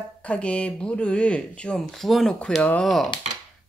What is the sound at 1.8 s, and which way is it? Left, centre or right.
Speech, centre.